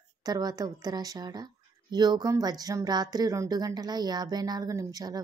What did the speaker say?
తర్వాత ఉత్తరాషాఢ. యోగం వజ్రం రాత్రి 2:54.